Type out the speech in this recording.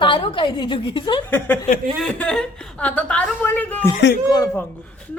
તારું કહી દીધું કિશન, આ તો તારું બોલી ગયું. કોણ ફાંગુ?